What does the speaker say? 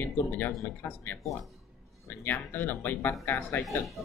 មានគុណប្រយោជន៍មិនខ្លះសម្រាប់គាត់បើញ៉ាំទៅដើម្បីបាត់ការស្រេកទឹក។